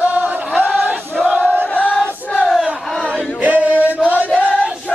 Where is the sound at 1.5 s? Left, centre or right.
Right.